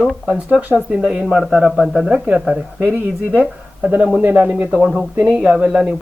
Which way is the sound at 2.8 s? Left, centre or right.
Centre.